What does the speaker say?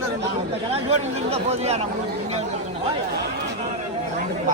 அந்த கணக்கோடு இருந்தால் போதும், நம்மளுக்கு.